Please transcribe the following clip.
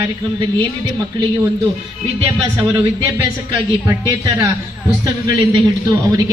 ಕಾರ್ಯಕ್ರಮದಲ್ಲಿ ಏನಿದೆ, ಮಕ್ಕಳಿಗೆ ಒಂದು ವಿದ್ಯಾಭ್ಯಾಸ, ಅವರ ವಿದ್ಯಾಭ್ಯಾಸಕ್ಕಾಗಿ ಪಠ್ಯೇತರ ಪುಸ್ತಕಗಳಿಂದ ಹಿಡಿದು ಅವರಿಗೆ.